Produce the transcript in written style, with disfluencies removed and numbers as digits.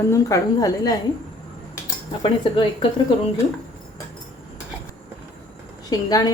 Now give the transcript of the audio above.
बांधून काढून झालेलं आहे. आपण हे सगळं एकत्र करून घेऊ. शेंगदाणे.